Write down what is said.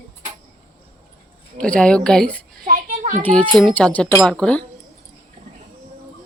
তো যাই হোক গাইস, দিয়েছি আমি চার্জারটা বার করে।